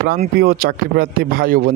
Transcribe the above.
প্রাণপ্রিয় চাকরিপ্রার্থী ভাই ও বোন।